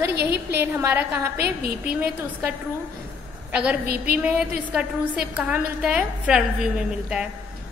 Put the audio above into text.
अगर यही प्लेन हमारा कहाँ पे वीपी में, तो उसका ट्रू, अगर वीपी में है तो इसका ट्रू शेप कहाँ मिलता है, फ्रंट व्यू में मिलता है।